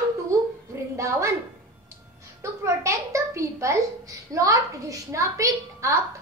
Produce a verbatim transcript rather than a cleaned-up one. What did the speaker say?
To Vrindavan. To protect the people, Lord Krishna picked up.